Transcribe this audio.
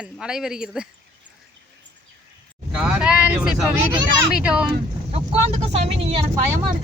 மழை வருகிறது. ஃப்ரெண்ட்ஸ், இப்போ வீட்டுக்கு கிளம்பிட்டோம். உட்காந்துக்க சாமி, நீ எனக்கு பயமா இருக்கு.